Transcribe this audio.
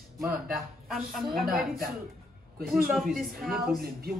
Ma da. I'm ready to pull up this house.